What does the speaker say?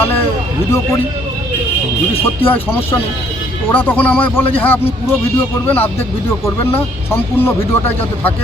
তাহলে ভিডিও করি, যদি সত্যি হয় সমস্যা নেই। তো ওরা তখন আমায় বলে যে হ্যাঁ, আপনি পুরো ভিডিও করবেন, অর্ধেক ভিডিও করবেন না, সম্পূর্ণ ভিডিওটাই যাতে থাকে।